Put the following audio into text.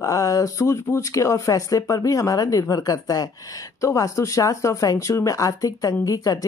सूझबूझ के और फैसले पर भी हमारा निर्भर करता है। तो वास्तुशास्त्र और फेंगशुई में आर्थिक तंगी, कर्जे।